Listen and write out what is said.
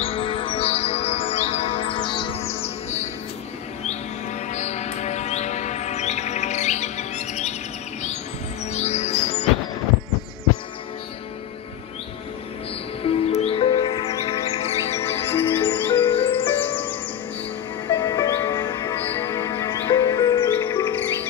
(no speech)